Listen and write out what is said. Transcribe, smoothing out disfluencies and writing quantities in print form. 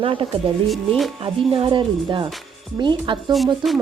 ಕರ್ನಾಟಕದಲ್ಲಿ ಮೇ 16ರಿಂದ ಮೇ 19.